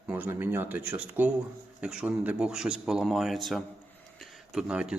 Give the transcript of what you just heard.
Можна міняти частково, якщо, не дай Бог, щось поламається. Тут навіть.